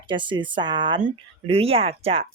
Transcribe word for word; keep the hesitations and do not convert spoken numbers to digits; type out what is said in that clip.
จะสื่อสาร หรืออยากจะ